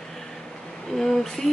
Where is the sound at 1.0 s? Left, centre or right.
Centre.